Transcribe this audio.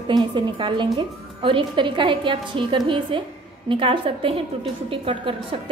हैं, इसे निकाल लेंगे। और एक तरीका है कि आप छील कर भी इसे निकाल सकते हैं, टूटी फूटी कट कर सकते।